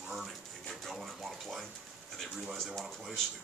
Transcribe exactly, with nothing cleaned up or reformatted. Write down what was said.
Learn and, and get going and want to play, and they realize they want to play, so they